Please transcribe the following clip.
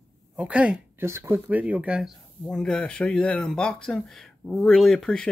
Okay, just a quick video, guys. Wanted to show you that unboxing. Really appreciate